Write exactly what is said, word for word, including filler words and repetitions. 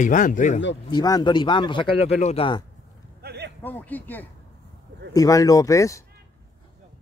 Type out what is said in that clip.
Iván, Iván, don Iván va a sacar la pelota. Vamos, Quique. Iván López.